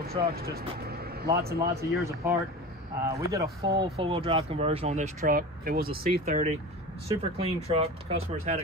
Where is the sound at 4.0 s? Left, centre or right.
Centre.